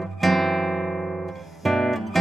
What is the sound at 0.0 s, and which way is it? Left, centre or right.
Music, centre.